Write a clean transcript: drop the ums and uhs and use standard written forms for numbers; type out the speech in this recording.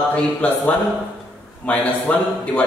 3 plus 1 minus 1 divided.